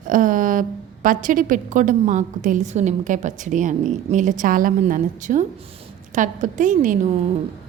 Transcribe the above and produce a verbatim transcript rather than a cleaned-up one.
పచ్చడి పెట్టుకోవడం మాకు తెలుసు నిమ్మకాయ పచ్చడి అని మీలో చాలామంది అనొచ్చు. కాకపోతే నేను.